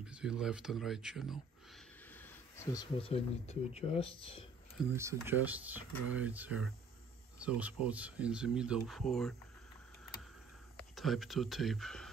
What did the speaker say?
Between left and right channel. That's what I need to adjust, and it adjusts right there, those spots in the middle for type 2 tape.